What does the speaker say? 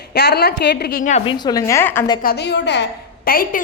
யாரெல்லாம் கேட்டிருக்கீங்க அப்படின்னு சொல்லுங்கள். அந்த கதையோட டைட்டில்.